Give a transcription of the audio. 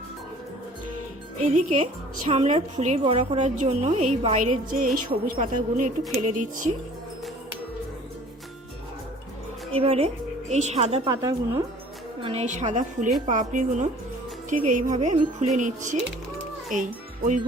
এদিকে শামলার ফুলের বড়া করার জন্য এই বাইরের যে এই সবুজ পাতাগুলো একটু ফেলে দিচ্ছি। এবারে এই সাদা পাতাগুলো, মানে এই সাদা ফুলের পাপড়িগুলো ঠিক এইভাবে আমি খুলে নিচ্ছি। ওই।